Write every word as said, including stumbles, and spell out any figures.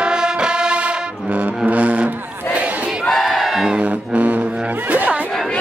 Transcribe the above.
You're fine.